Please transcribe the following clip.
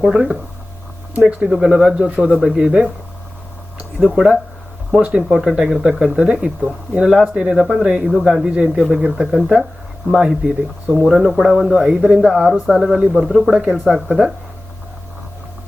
ಕೊಡ್ರಿ. ನೆಕ್ಸ್ಟ್ ಇದು ಗಣರಾಜ್ಯೋತ್ಸವದ ಬಗ್ಗೆ ಇದೆ. ಇದು ಕೂಡ ಮೋಸ್ಟ್ ಇಂಪಾರ್ಟೆಂಟ್ ಆಗಿರ್ತಕ್ಕಂಥದ್ದೇ ಇತ್ತು. ಇನ್ನು ಲಾಸ್ಟ್ ಏನಿದೆಪ್ಪ ಅಂದರೆ, ಇದು ಗಾಂಧಿ ಜಯಂತಿಯ ಬಗ್ಗೆ ಇರ್ತಕ್ಕಂಥ ಮಾಹಿತಿ ಇದೆ. ಸೊ ಮೂರನ್ನು ಕೂಡ ಒಂದು 5ರಿಂದ 6 ಸಾಲುಗಳಲ್ಲಿ ಬರೆದ್ರೂ ಕೂಡ ಕೆಲಸ ಆಗ್ತದೆ.